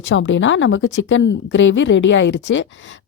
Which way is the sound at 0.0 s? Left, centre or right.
Left.